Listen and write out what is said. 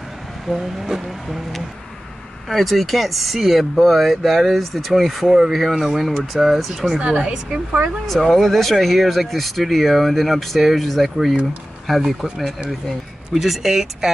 Alright, so you can't see it, but that is the 24 over here on the windward side. It's the 24. Not an ice cream parlor? So all of this right here is like the studio, and then upstairs is like where you have the equipment, everything. We just ate at